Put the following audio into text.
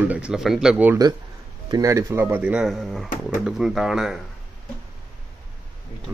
ஆக்சுவலாக ஃப்ரண்ட்டில் கோல்டு, பின்னாடி ஃபுல்லாக பார்த்தீங்கன்னா ஒரு டிஃப்ரெண்ட்டான.